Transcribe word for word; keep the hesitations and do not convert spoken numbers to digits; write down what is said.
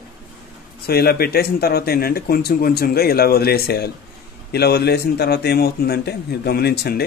So ఇలా పెట్టేసిన తర్వాత ఏంటంటే కొంచెం కొంచెంగా ఇలా వదిలేసేయాలి. ఇలా వదిలేసిన తర్వాత ఏమవుతుందంటే మీరు గమనించండి.